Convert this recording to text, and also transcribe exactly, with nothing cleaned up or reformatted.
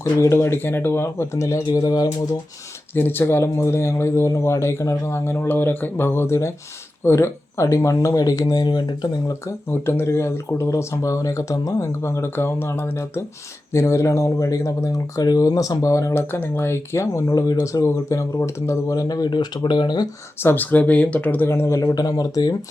ഒരു വീട് മേടിക്കാനായിട്ട് പറ്റുന്നില്ല. ജീവിതകാലം മുതൽ, ജനിച്ച കാലം മുതൽ ഞങ്ങൾ ഇതുപോലെ വാടകയ്ക്ക് നടക്കുന്ന അങ്ങനെയുള്ളവരൊക്കെ ഭഗവതിയുടെ ഒരു അടി മണ്ണ് മേടിക്കുന്നതിന് വേണ്ടിയിട്ട് നിങ്ങൾക്ക് നൂറ്റൊന്ന് രൂപ അതിൽ കൂടുതലോ സംഭാവനയൊക്കെ തന്ന് നിങ്ങൾക്ക് പങ്കെടുക്കാവുന്നതാണ്. അതിനകത്ത് ജനുവരിയിലാണ് നമ്മൾ മേടിക്കുന്നത്. അപ്പോൾ നിങ്ങൾക്ക് കഴിയുന്ന സംഭാവനകളൊക്കെ നിങ്ങൾ അയയ്ക്കുക. മുന്നുള്ള വീഡിയോസിൽ Google Pay number കൊടുത്തിട്ടുണ്ട്. അതുപോലെ തന്നെ വീഡിയോ ഇഷ്ടപ്പെടുകയാണെങ്കിൽ സബ്സ്ക്രൈബ് ചെയ്യും, തൊട്ടടുത്ത് കാണുന്ന ബെൽ ബട്ടൺ അമർത്തുകയും.